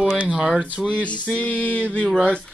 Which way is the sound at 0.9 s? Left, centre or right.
Left.